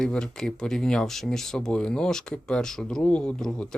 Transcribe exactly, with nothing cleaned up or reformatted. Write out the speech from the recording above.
Верки, порівнявши між собою ножки, першу, другу, другу,